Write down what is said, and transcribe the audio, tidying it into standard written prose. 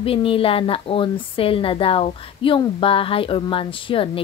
Nila na on sale na daw yung bahay or mansion ni